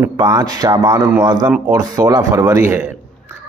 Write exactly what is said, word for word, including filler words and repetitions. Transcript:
पाँच शाबानुल मुअज़्ज़म और सोलह फरवरी है।